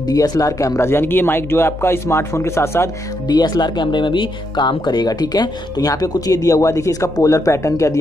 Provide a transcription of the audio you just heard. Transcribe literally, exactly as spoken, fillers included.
D S L R camera, यानी कि ये माइक जो है आपका स्मार्टफोन के साथ साथ D S L R कैमरे में भी काम करेगा, ठीक है। तो यहाँ पे कुछ ये दिया हुआ है, देखिए इसका पोलर पैटर्न क्या दिया।